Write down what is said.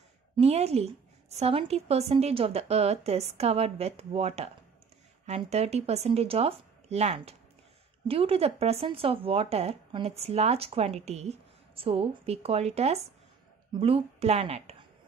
Nearly 70% of the earth is covered with water and 30% of land. Due to the presence of water on its large quantity, so we call it as blue planet.